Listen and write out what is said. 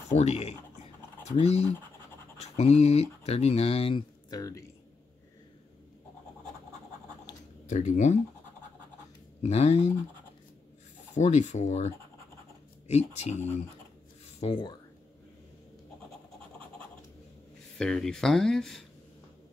48, 3, 28, 39, 30. 31, 9, 44, 18, 4. 35.